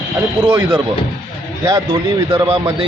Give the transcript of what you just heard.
आणि पूर्व विदर्भ ह्या दोन्ही विदर्भामध्ये.